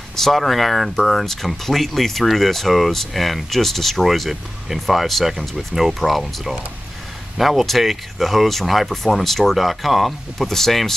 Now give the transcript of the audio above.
Soldering iron burns completely through this hose and just destroys it in 5 seconds with no problems at all. Now we'll take the hose from highperformancestore.com. We'll put the same